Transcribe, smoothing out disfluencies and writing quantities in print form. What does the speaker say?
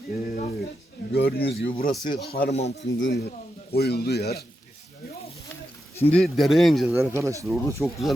Gördüğünüz gibi burası harman fındığın koyulduğu yer. Şimdi dereye ineceğiz arkadaşlar. Orada çok güzel.